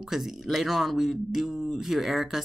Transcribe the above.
Because later on we do hear Erica